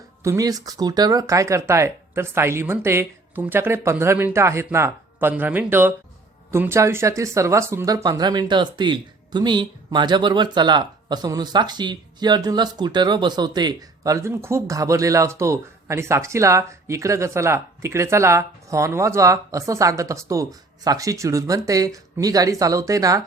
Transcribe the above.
तुम्ही स्कूटरवर काय करताय? तर सायली म्हणते, तुमच्याकडे 15 मिनटं आहेत ना? 15 मिनटं तुमच्या आयुष्यातील सर्वात सुंदर 15 मिनटं असतील, तुम्ही माझ्याबरोबर चला. असं म्हणून साक्षी ही अर्जुनला स्कूटरवर बसवते. अर्जुन खूप घाबरलेला असतो आणि साक्षीला इकडं चला, तिकडे चला, हॉर्न वाजवा असं सांगत असतो. साक्षी चिडून म्हणते, मी गाडी चालवते ना.